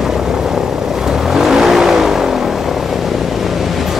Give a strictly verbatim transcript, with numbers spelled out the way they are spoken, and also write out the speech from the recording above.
(no speech)